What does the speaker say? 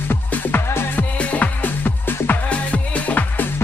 Burning, burning.